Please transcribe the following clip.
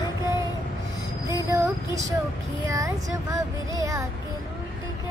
गए, दिलों की शोखियाँ जो भंवरे आके लूट गए।